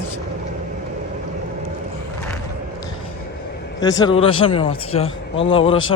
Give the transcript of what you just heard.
Yeter, uğraşamıyorum artık ya. Vallahi uğraşamıyorum.